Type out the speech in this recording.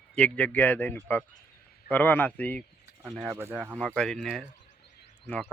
એક જગ્યાએ જઈને ઊભા કરવાના છે અને આ બધા હમા કરીને નોખા.